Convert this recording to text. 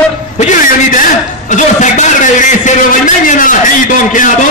Hogy jöjjön ide az ország bármely részéről, vagy menjen el a helyi bankjába.